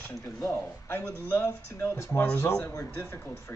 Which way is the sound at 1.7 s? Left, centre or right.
Left.